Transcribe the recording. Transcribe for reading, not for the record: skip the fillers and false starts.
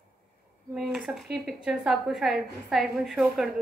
मैं इन सबकी पिक्चर्स आपको शायद साइड में शो कर दूँ।